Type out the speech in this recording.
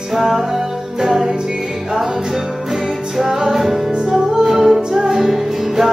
ทางใดที่อาจจะมีเธอสนใจ